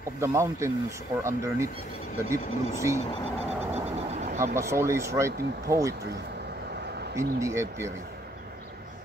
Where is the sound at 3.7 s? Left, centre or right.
Right.